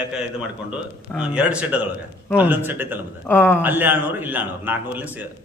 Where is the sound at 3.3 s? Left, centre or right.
Centre.